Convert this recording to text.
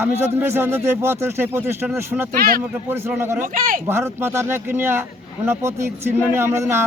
আমি যতদিন বেঁচে অন্তত এই প্রতিষ্ঠানের সনাতন ধর্মকে পরিচালনা করে ভারত মাতার নিয়ে ওনার প্রতীক চিহ্ন নিয়ে আমরা যেন।